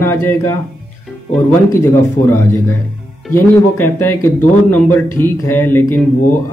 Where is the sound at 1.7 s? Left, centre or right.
Centre.